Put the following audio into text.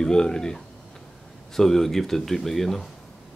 Already. So we will give the drip again. No?